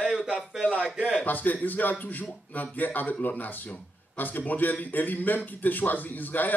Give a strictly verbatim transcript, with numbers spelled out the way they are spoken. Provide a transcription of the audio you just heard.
Yo t ap fè lagè. Paske Israël toujou nan gè avèk lòt nasyon. Paske Bondye li, e li menm ki te chwazi Israël.